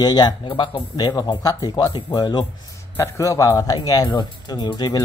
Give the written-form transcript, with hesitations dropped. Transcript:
Dễ dàng, nếu các bác để vào phòng khách thì quá tuyệt vời luôn. Khách khứa vào là thấy nghe rồi. Thương hiệu JBL.